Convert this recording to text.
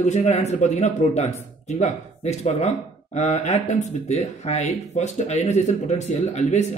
கொஸ்டினுக்கான answer பார்த்தீங்கன்னா protons. ஓகேங்களா? Next பார்க்கலாம். Atoms with high first ionization potential always.